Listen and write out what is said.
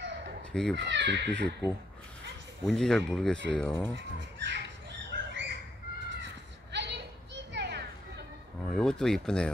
되게 불빛이 있고 뭔지 잘 모르겠어요. 요것도 이쁘네요.